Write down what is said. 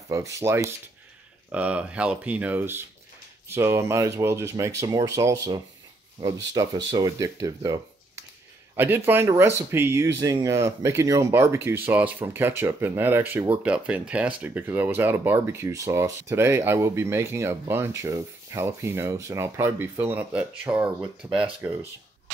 Of sliced jalapenos. So I might as well just make some more salsa. Oh, this stuff is so addictive though. I did find a recipe using making your own barbecue sauce from ketchup, and that actually worked out fantastic because I was out of barbecue sauce. Today I will be making a bunch of jalapenos, and I'll probably be filling up that char with Tabascos.